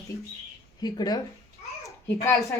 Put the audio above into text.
इकडं ही काल.